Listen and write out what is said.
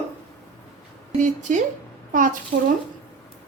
দিচ্ছি 5 ফোড়ন।